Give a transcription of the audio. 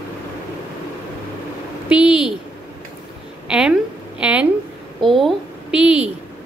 P. M N O P.